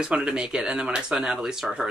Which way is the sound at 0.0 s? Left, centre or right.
Centre.